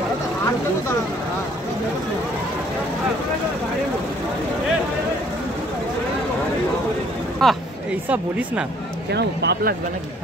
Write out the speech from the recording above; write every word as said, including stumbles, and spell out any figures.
আহ, এইসব বলিস না। কেন, পাপ লাগবে নাকি?